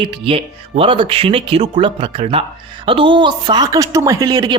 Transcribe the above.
8A ವರದಕ್ಷಿಣೆ ಕಿರುಕುಳ ಪ್ರಕರಣ. ಅದು ಸಾಕಷ್ಟು ಮಹಿಳೆಯರಿಗೆ.